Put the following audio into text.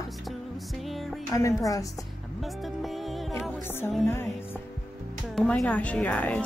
I'm impressed. It looks so nice. Oh my gosh, you guys.